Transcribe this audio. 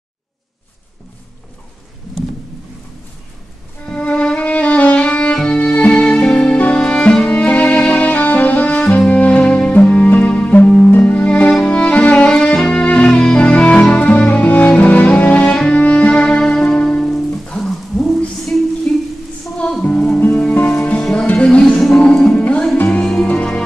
Как бусинки слова я гляжу на них.